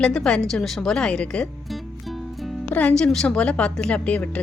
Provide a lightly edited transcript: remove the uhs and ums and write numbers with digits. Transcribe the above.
15 நிமிஷம் போல் ஆயிருக்கு. ஒரு 5 நிமிஷம் போல் பாத்திரத்தில் அப்படியே விட்டுருங்க.